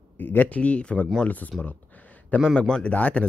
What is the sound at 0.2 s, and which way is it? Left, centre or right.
Speech, left.